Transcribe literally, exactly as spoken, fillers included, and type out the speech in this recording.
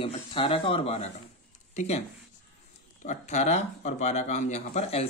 अट्ठारह का और बारह का, ठीक है। तो अट्ठारह और बारह का हम यहाँ पर एल।